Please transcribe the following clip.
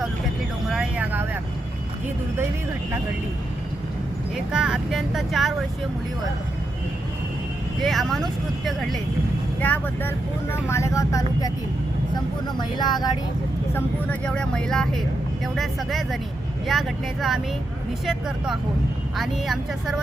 तालुक्यातील डोंगराळे या गावात जी दुर्दैवी घटना घडली, एका अत्यंत 4 वर्षीय मुलीवर जे अमानुष कृत्य घडले, त्याबद्दल पूर्ण मालेगाव तालुक्यातील संपूर्ण महिला आघाडी, संपूर्ण जेवढ्या महिला आहेत तेवढ्या सगळ्याजणी या घटनेचा आम्ही निषेध करतो आहोत आणि आमच्या सर्व.